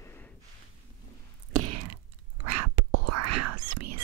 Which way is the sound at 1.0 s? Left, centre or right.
Right.